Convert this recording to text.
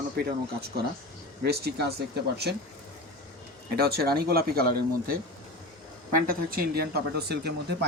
পেটানো কাজ করা ড্রেসটি কাজ দেখতে পাচ্ছেন। এটা হচ্ছে রানী গোলাপি কালারের মধ্যে। প্যান্টটা থাকছে ইন্ডিয়ান টমেটো সিল্কের মধ্যে।